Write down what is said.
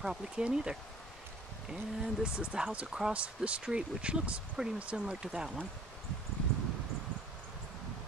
Probably can't either. And this is the house across the street, which looks pretty similar to that one.